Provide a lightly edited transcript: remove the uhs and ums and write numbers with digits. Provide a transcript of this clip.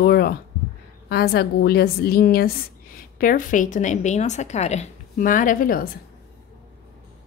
Ó, as agulhas, linhas, perfeito, né? Bem nossa cara, maravilhosa.